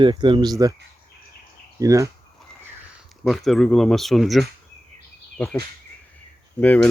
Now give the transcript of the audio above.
Çileklerimizi de yine bakteri uygulaması sonucu bakın meyve.